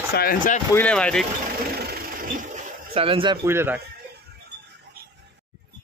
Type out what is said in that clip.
Challenger পৰিলে ভাইটিক, challenger পৰিলে তাক।